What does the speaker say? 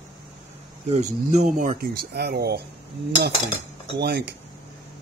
There's no markings at all. Nothing. Blank.